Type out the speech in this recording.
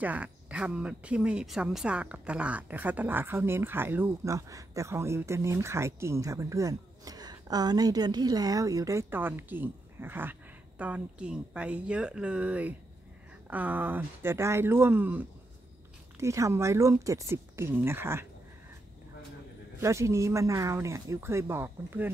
จะทำที่ไม่ซ้ำซากกับตลาดนะคะ ตลาดเขาเน้นขายลูกเนาะแต่ของอิ๋วจะเน้นขายกิ่งค่ะเพื่อนๆในเดือนที่แล้วอิ๋วได้ตอนกิ่งนะคะ ตอนกิ่งไปเยอะเลย จะได้ร่วม ที่ทำไว้ร่วม70กิ่งนะคะ แล้วทีนี้มะนาวเนี่ยอิ๋วเคยบอกเพื่อน